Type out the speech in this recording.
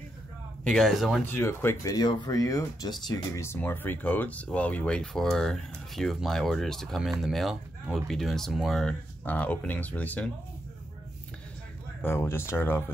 Hey guys, I wanted to do a quick video for you just to give you some more free codes while we wait for a few of my orders to come in the mail. We'll be doing some more openings really soon. But we'll just start off with